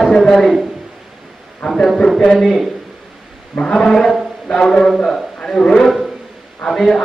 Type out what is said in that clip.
शेजारी आमच्या चुलत्यांनी महाभारत लावलं होतं आणि रोज आम्ही.